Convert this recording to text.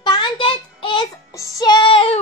Bandit is shoe.